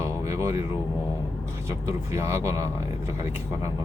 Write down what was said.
외벌이로 뭐 가족들을 부양하거나 애들을 가리키거나 하는 건.